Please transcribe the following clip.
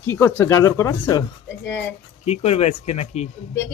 কি করছো? গাজর করাচ্ছ? হ্যাঁ। কি করবে আজকে নাকি?